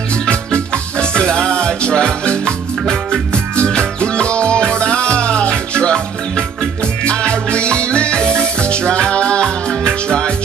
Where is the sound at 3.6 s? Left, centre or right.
Centre.